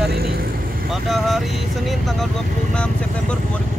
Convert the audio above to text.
Hari ini, pada hari Senin tanggal 26 September.